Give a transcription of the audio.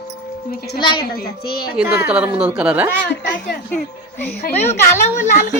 ಹಿಂದೊಂದು colour, ಮುಂದೊಂದು ಕಲರ. ಕಾಲ.